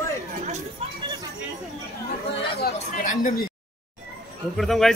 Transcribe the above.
Guys.